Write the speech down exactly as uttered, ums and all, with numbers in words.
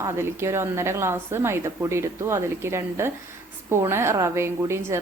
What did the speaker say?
അതിലേക്ക് ഒരു ഒന്നര ഗ്ലാസ് മൈദപ്പൊടി എടുത്തു. അതിലേക്ക് രണ്ട് സ്പൂണ് റവയും കൂടിയും ചേർത്ത്.